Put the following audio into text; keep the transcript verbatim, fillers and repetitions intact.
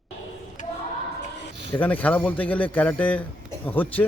এখানে খেলা বলতে গেলে ক্যারাটে হচ্ছে।